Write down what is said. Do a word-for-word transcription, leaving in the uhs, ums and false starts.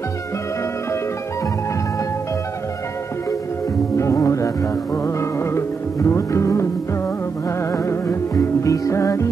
মোৰ আকাশত নতুন প্ৰভাত বিচাৰি।